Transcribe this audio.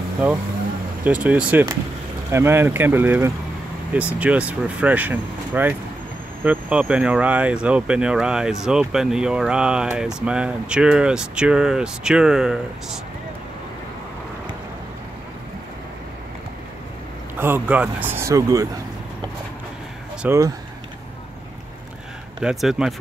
No, just to sip. And man, you can't believe it. It's just refreshing, right? Open your eyes, open your eyes, open your eyes, man. Cheers, cheers, cheers. Oh God, this is so good. So that's it, my friend.